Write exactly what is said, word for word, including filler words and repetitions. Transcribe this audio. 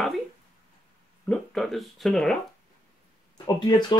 Ne, das ist Cinderella. Ob die jetzt